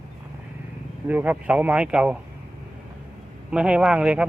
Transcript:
ดูครับเสาไม้เก่า ไม่ให้ว่างเลยครับ